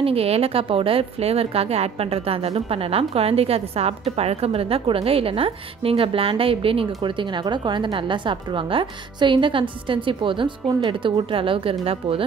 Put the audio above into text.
நீங்கள் ஏலக்காய் பவுடர் ஃப்ளேவருக்காக ஆட் பண்ணுறதா இருந்தாலும் பண்ணலாம். குழந்தைக்கு அதை சாப்பிட்டு பழக்கம் இருந்தால் கொடுங்க, இல்லைனா நீங்கள் பிளாண்டாக இப்படியே நீங்கள் கொடுத்தீங்கன்னா கூட குழந்தை நல்லா சாப்பிட்ருவாங்க. ஸோ இந்த கன்சிஸ்டன்சி போதும். ஸ்பூனில் எடுத்து ஊற்றுற அளவுக்கு இருந்தால் போதும்.